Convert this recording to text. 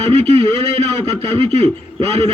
కవికి ఏదైనా ఒక కవికి వారి.